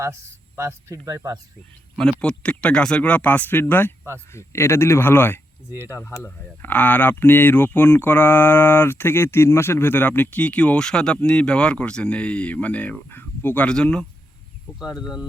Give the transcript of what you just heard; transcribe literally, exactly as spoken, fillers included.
পাঁচ পাঁচ feet by পাঁচ ফিট। মানে প্রত্যেকটা গাছের গোড়া পাঁচ ফিট বাই পাঁচ ফিট। এটা দিলে ভালো হয়। জি, এটা ভালো হয় আর কি। আর আপনি এই রোপণ করার থেকে তিন মাসের ভেতরে আপনি কি কি ঔষধ আপনি ব্যবহার করছেন এই মানে পোকার জন্য? পোকার জন্য।